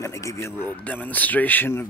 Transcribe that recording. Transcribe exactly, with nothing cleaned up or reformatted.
I'm gonna give you a little demonstration of